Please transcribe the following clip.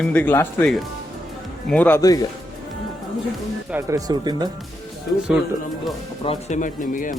ನಿಮ್ದು ಈಗ ಲಾಸ್ಟ್ ಈಗ ಮೂರು ಅದು ಈಗ ಸ್ಟಾರ್ಟ್ ರೀ ಸೂಟಿಂದ ಸೂಟ್. ನಮ್ಮದು ಅಪ್ರಾಕ್ಸಿಮೇಟ್ ನಿಮಗೆ.